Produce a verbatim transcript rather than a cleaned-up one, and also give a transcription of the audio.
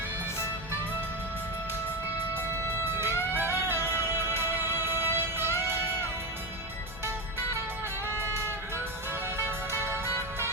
ได้ไหม